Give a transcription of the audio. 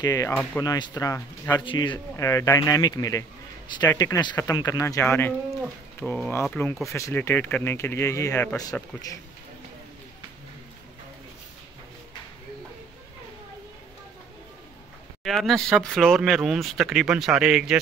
कि आपको ना इस तरह हर चीज़ डायनामिक मिले, स्टैटिकनेस ख़त्म करना चाह रहे हैं, तो आप लोगों को फैसिलिटेट करने के लिए ही है बस सब कुछ। यार ना सब फ्लोर में रूम्स तकरीबन सारे एक जैसे।